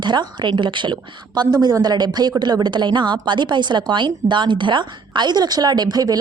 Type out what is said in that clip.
ధర 2 లక్షలు. 1971లో విడుదలైన 10 పైసల కాయిన్, దాని ధర 5,70,000.